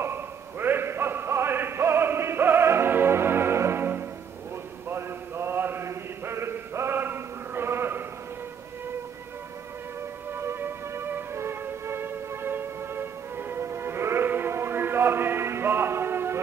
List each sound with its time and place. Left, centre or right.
0.0 s a sound: right
4.8 s mantra: right
10.3 s music: right